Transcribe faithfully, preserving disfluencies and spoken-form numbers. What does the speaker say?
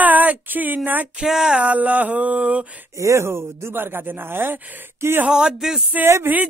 राखी न ख्याल हो। ए हो, दो बार गा देना है कि हद से भी।